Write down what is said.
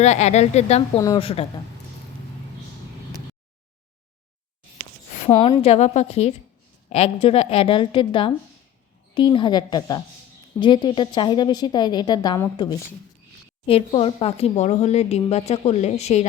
অ্যাডাল্টের দাম 1500 টাকা। Von Java পাখির এক জোড়া অ্যাডাল্টের দাম 3000 টাকা। যেহেতু এটার চাহিদা বেশি, তাই এটার দাম একটু বেশি। এরপর পাখি বড় হলে ডিম বাচ্চা করলে সেই।